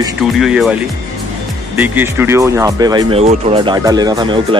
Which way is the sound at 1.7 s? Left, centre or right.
Centre.